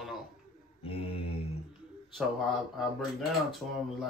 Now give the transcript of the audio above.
On. So I break down to him.